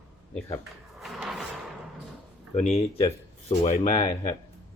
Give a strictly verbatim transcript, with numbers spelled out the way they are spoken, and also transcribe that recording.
นี่ครับ ตัวนี้จะสวยมากครับ